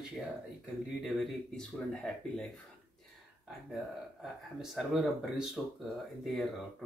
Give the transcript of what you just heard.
You can lead a very peaceful and happy life. And I am a survivor of brain stroke in the year.